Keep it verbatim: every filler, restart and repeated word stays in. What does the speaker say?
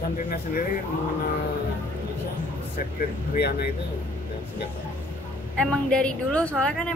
Sandrinna sendiri mengenal Secret Riana itu sejak kapan? Emang dari dulu, soalnya kan.